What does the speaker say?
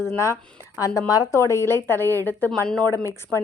அந்த மரத்தோட இலை தழையை எடுத்து மண்ணோட மிக்ஸ் பண்ணி.